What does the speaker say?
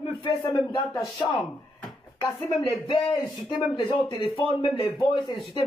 Faire ça même dans ta chambre. Casser même les verres, insulter même les gens au téléphone, même les voices, insulter.